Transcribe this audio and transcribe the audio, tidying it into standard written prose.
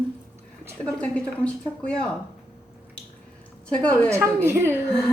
뜨겁지 않게 조금 식혔고요. 제가 왜 저기 참기름.